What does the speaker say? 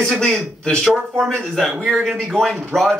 Basically, the short form is that we are going to be going raw